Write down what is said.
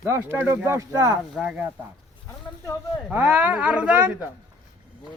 10টা ডোব, 10টা। জায়গাটা। হ্যাঁ, আরো দেন।